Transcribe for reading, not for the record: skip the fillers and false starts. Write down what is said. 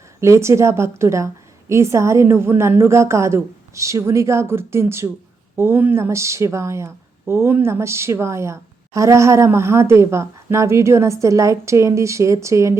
లేచిరా భక్తుడా, ఈసారి నువ్వు నన్నుగా కాదు శివునిగా గుర్తించు. ఓం నమః శివాయ, ఓం నమః శివాయ, హర హర మహాదేవ. నా వీడియో నచ్చితే లైక్ చేయండి, షేర్ చేయండి.